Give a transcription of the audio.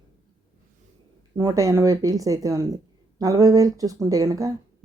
180 peels అయితే ఉంది. 40,000కి చూసుకుంటే కనుక.